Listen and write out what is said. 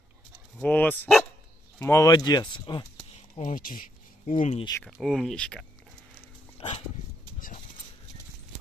Голос. Молодец. Ой, ты умничка, умничка.